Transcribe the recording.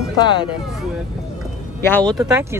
Para. E a outra tá aqui.